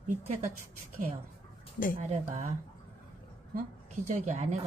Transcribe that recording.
밑에가 축축해요. 네. 아래가. 어? 기저귀 안에가.